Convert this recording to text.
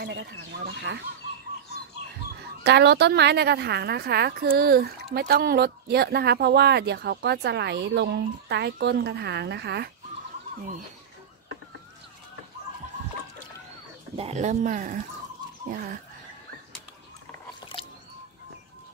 ในกระถางแล้วนะคะ การรดต้นไม้ในกระถางนะคะ คือไม่ต้องรดเยอะนะคะ เพราะว่าเดี๋ยวเขาก็จะไหลลงใต้ก้นกระถางนะคะ นี่ แดดเริ่มมา เนี่ยค่ะ